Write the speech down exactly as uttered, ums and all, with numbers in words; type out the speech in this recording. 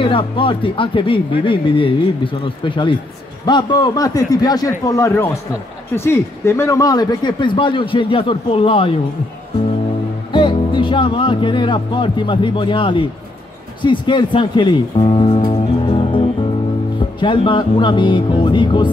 Rapporti, anche bimbi, bimbi, i bimbi sono specialisti. Babbo, ma a te ti piace il pollo arrosto? Cioè sì, e meno male, perché per sbaglio ho incendiato il pollaio. E diciamo anche nei rapporti matrimoniali si scherza anche lì. C'è un amico di